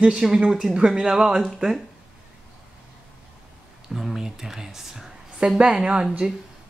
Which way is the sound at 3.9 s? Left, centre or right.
Centre.